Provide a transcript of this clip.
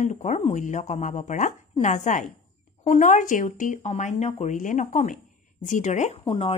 লোকৰ মূল্য কমাব পৰা নাযায়। সোণৰ জেউতি অমান্য কৰিলে নকমে। যিদৰে সোণৰ।